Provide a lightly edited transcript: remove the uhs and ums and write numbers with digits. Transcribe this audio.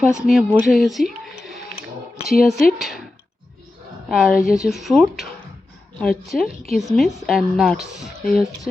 Breakfast নিয়ে বসে গেছি, চিয়া সিড আর এই যে হচ্ছে ফ্রুট আর হচ্ছে কিশমিশ অ্যান্ড নাটস, এই হচ্ছে।